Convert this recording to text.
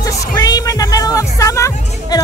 To scream in the middle of summer.